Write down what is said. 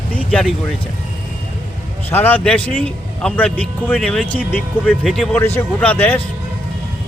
জারি করেছেন। সারা দেশেই আমরা বিক্ষোভে নেমেছি, বিক্ষোভে ফেটে পড়েছে গোটা দেশ।